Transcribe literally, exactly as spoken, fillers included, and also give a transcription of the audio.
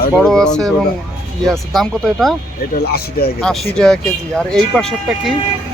বড় আছে এবং ইয়ে আছে। দাম কত এটা? এটা হলো আশি টাকা কেজি। আশি টাকা কেজি। আর এই পাশেরটা কি?